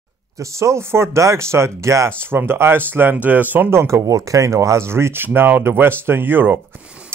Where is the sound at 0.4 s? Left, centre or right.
Right.